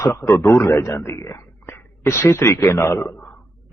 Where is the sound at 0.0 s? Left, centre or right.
Left.